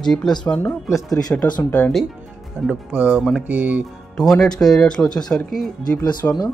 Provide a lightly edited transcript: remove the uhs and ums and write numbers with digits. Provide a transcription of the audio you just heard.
G+1 plus 3 shutters ఉంటాయండి. And మనకి 200 square యార్డ్స్లో వచ్చేసరికి G+1.